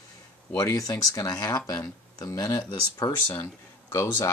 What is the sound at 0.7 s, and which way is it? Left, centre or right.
Speech, left.